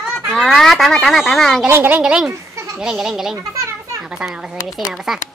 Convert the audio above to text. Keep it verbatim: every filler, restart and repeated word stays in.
Ah, tama, tama, tama. Galing, galing, galing. Galing, galing, galing. Nakapasa, nakapasa si Christine, nakapasa.